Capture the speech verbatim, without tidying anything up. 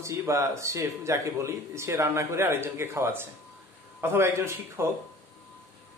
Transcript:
বা শেফ যাকে বলি, সে রান্না করে আরেকজনকে খাওয়াচ্ছে, অথবা একজন শিক্ষক।